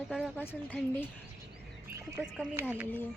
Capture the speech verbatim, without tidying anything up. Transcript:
परवापासून थंडी खूपच कमी झालेली आहे.